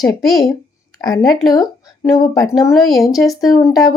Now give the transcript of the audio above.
చెప్పి, అన్నట్లు నువ్వు పట్నంలో ఏం చేస్తూ ఉంటావు?